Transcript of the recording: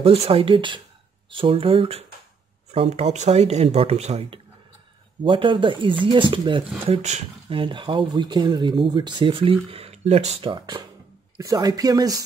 Double-sided soldered from top side and bottom side. What are the easiest method and how we can remove it safely? Let's start. If the IPM is